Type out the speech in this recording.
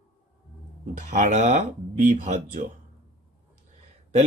ধারা বিভাজ্য। তাহলে।